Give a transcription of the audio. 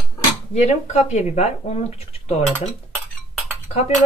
Yarım kapya biber, onu küçük küçük doğradım. Kapya